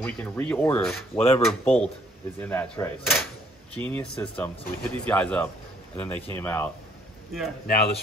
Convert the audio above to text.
We can reorder whatever bolt is in that tray. So genius system. So we hit these guys up and then they came out. Yeah. Now the